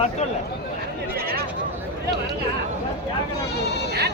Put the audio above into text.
சொல்ல.